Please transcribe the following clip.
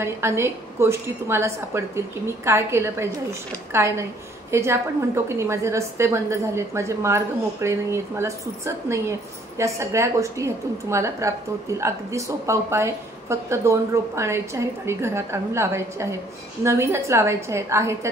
आणि अनेक गोष्टी तुम्हाला सापडतील की मी काय केलं पाहिजे आयुष्यात, काय नाही. हे जे आपण म्हणतो की नाही, माझे रस्ते बंद झालेत, माझे मार्ग मोकळे नाही आहेत, मला सुचत नाही आहे, या सगळ्या गोष्टी ह्यातून तुम्हाला प्राप्त होतील. अगदी सोपा उपाय, फक्त 2 रोपं आणायची आहेत आणि घरात आणून लावायचे आहेत, नवीनच लावायचे आहेत, आहे त्या.